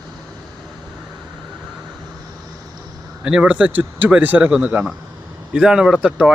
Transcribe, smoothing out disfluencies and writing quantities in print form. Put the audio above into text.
ഇനി ഇവിടുത്തെ ചുറ്റുപരിസരമൊക്കെ ഒന്ന് കാണാം. ഇതാണ് ഇവിടുത്തെ.